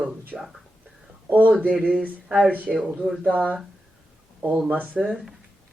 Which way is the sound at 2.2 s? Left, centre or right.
Centre.